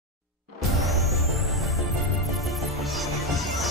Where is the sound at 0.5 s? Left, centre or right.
Centre.